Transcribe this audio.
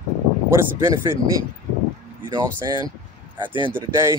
What is it benefiting me? You know what I'm saying? At the end of the day,